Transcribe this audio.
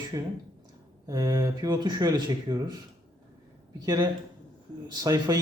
Şu. Pivotu şöyle çekiyoruz. Bir kere sayfayı